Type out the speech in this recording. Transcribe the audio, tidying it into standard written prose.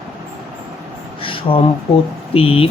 সম্পত্তির।